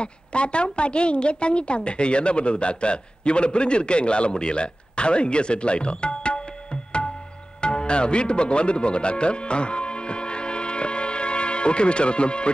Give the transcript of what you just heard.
தாத்தாவும் பாட்டியும் இங்கே தங்கிட்டாங்க. என்ன பண்றது டாக்டர், இவனை பிரிஞ்சிருக்க எங்களால முடியல, அதான் இங்கே செட்டில் ஆயிட்டோம். வீட்டு பக்கம் வந்துட்டு போங்க doctor. Okay mister ரத்னம்.